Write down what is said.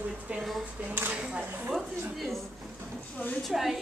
With spindles thing, it's like, what is this? Well, we try.